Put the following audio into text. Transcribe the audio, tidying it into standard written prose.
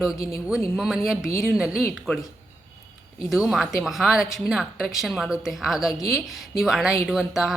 ಹೋಗಿ ನೀವು ನಿಮ್ಮ ಮನೆಯ ಬೀರಿನಲ್ಲಿ ಇಟ್ಕೊಳ್ಳಿ. ಇದು ಮಾತೆ ಮಹಾಲಕ್ಷ್ಮಿನ ಅಟ್ರಾಕ್ಷನ್ ಮಾಡುತ್ತೆ. ಹಾಗಾಗಿ ನೀವು ಹಣ ಇಡುವಂತಹ.